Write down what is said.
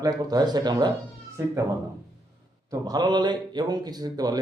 Apply করতে হয় সেটা আমরা শিখতে পারলাম। তো ভালো লাগলে এবং কিছু শিখতে পারলে।